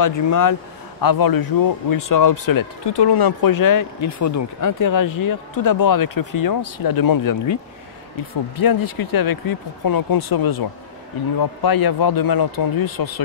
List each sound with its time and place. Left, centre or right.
0.0 s speech: left
1.0 s speech: left
8.5 s speech: left